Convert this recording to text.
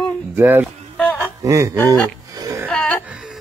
That.